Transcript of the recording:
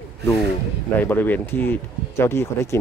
ดูในบริเวณที่เจ้าที่เขาได้กิน